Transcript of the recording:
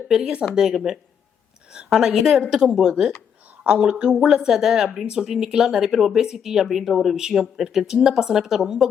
பெரிய சந்தேகமே. ஆனால் இதை எடுத்துக்கும் போது அவங்களுக்கு ஊழ சதை அப்படின்னு சொல்லிட்டு இன்னைக்கெல்லாம் நிறைய பேர் ஒபேசிட்டி அப்படின்ற ஒரு விஷயம் இருக்கு. சின்ன பசங்களை பார்த்தா ரொம்ப.